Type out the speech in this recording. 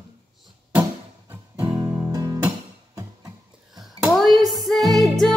Oh, you say.